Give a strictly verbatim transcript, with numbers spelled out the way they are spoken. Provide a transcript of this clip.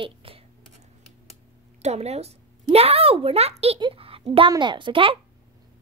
Dominoes? No, we're not eating dominoes, okay?